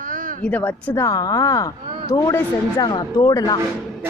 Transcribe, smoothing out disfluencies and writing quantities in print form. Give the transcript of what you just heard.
இதை வச்சு தான் தோடே செஞ்சாங்களாம், தோடெல்லாம்.